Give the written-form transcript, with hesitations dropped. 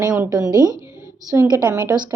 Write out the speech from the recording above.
ఉంటుంది. సో ఇంకా టమాటోస్.